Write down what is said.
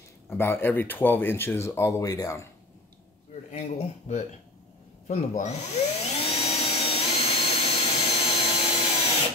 About every 12 inches all the way down. Weird angle, but from the bottom.